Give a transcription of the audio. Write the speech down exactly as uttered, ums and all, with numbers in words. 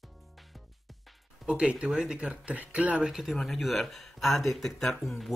Ok, te voy a indicar tres claves que te van a ayudar a detectar un